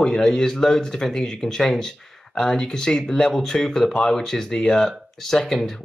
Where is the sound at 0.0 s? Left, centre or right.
Centre.